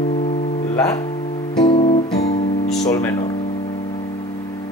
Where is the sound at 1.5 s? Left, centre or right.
Centre.